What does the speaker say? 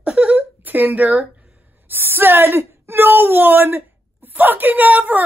Tinder. Said no one fucking ever!